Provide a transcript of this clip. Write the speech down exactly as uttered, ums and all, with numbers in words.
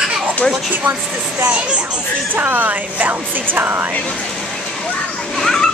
Look, he wants to stay. Bouncy time, bouncy time.